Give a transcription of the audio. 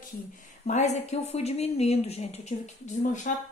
Aqui. Mas aqui eu fui diminuindo, gente. Eu tive que desmanchar.